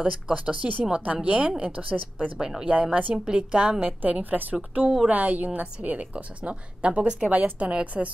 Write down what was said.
Es costosísimo también, entonces, pues bueno, y además implica meter infraestructura y una serie de cosas, ¿no? Tampoco es que vayas a tener acceso.